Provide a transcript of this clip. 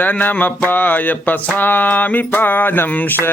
శరణమపాయప్ప స్వామి పాదం.